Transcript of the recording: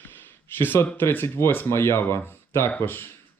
638 Ява також.